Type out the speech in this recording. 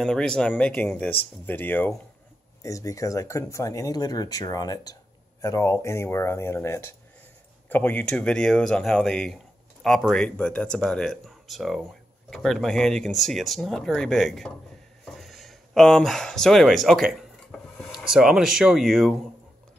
And the reason I'm making this video is because I couldn't find any literature on it at all anywhere on the internet. A couple YouTube videos on how they operate, but that's about it. So compared to my hand, you can see it's not very big. So anyways, okay. So I'm going to show you.